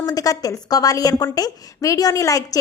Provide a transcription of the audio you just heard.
ముందుగా తెలుసుకోవాలి అనుకుంటే వీడియోని లైక్.